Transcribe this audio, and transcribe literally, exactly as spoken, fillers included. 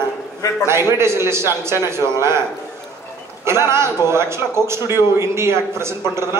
நான் invitation list அனுப்பிச்சேன்னு வச்சுக்கோங்களேன். என்னன்னா இப்போ ஆக்சுவலாக Coke Studio indie act present பண்ணுறதுனா.